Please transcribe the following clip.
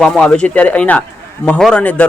આવે છે. ત્યારે અહીંના મહોર અને